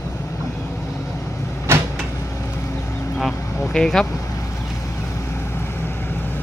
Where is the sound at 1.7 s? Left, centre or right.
Right.